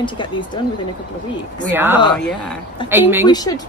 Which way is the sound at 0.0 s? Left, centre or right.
Centre.